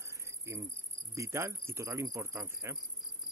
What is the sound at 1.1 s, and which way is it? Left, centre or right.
Insect, right.